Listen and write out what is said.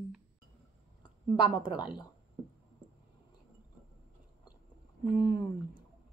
Vamos a probarlo.